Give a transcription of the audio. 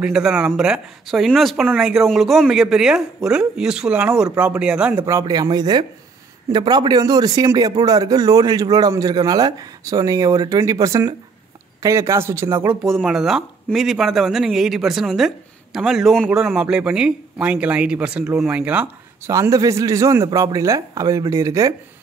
அப்படின்றத நான் நம்புகிறேன். ஸோ இன்வெஸ்ட் பண்ண நினைக்கிறவங்களுக்கும் மிகப்பெரிய ஒரு யூஸ்ஃபுல்லான ஒரு ப்ராப்பர்ட்டியாக தான் இந்த ப்ராப்பர்ட்டி அமையுது. இந்த ப்ராப்பர்ட்டி வந்து ஒரு சிஎம்டி அப்ரூவ்டாக இருக்குது, லோன் எலிஜிபிளோடு அமைஞ்சிருக்கனால. ஸோ நீங்கள் ஒரு 20% கையில் காசு வச்சுருந்தா கூட போதுமானது தான். மீதி பணத்தை வந்து நீங்கள் 80% வந்து நம்ம லோன் கூட நம்ம அப்ளை பண்ணி வாங்கிக்கலாம். 80% லோன் வாங்கிக்கலாம். ஸோ அந்த ஃபெசிலிட்டிஸும் இந்த ப்ராப்பர்ட்டியில் அவைலபிலிட்டி இருக்குது.